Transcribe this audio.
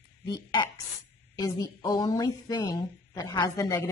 The x is the only thing that has the negative.